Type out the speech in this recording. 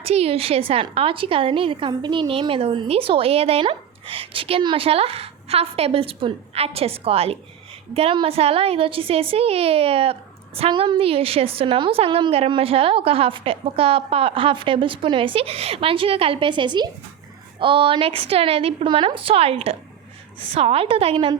Use చేశాను. ఆచి కాదండి, ఇది కంపెనీ నేమ్ ఏదో ఉంది. సో ఏదైనా chicken masala half table spoon add చేసుకోవాలి. గరం మసాలా ఇది వచ్చేసేసి సంగంది యూజ్ చేస్తున్నాము. సంగం గరం మసాలా ఒక half table spoon వేసి మంచిగా కలిపేసేసి, నెక్స్ట్ అనేది ఇప్పుడు మనం సాల్ట్ తగినంత.